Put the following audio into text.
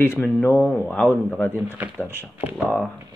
منه وعاود غادي نتقدى ان شاء الله.